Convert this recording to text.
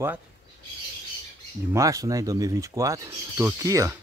De março, né, em 2024. Tô aqui, ó.